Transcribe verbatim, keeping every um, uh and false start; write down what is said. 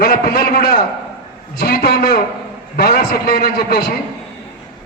వాళ్ళ పిల్లలు కూడా జీవితంలో బాగా సెటిల్ అయ్యారని చెప్పేసి.